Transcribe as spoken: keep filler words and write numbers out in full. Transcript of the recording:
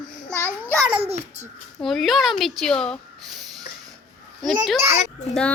നല്ലോണം പിച്ചി. നല്ലോണം പിച്ചിയോ? എന്നിട്ട്? ഇതാ.